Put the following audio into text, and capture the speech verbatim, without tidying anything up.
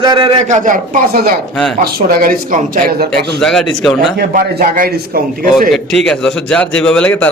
হাজারের এক হাজার, পাঁচ হাজার হ্যাঁ। পাঁচশো টাকা ডিসকাউন্ট, চার হাজার। একদম জায়গা ডিসকাউন্ট না? একেবারে জায়গায় ডিসকাউন্ট, ঠিক আছে? ওকে, ঠিক আছে দর্শক, যার যেভাবে লাগে তার।